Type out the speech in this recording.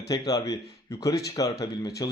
Tekrar bir yukarı çıkartabilme.